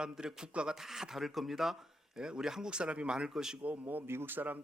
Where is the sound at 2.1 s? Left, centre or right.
Centre.